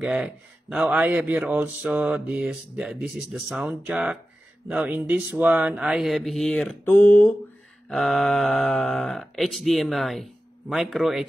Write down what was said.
Okay, now I have here also this is the sound jack. Now in this one, I have here two HDMI, micro.